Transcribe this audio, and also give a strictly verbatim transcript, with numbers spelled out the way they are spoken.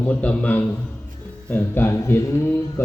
มุตตมัง การเห็นก็